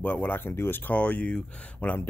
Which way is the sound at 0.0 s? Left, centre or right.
Left.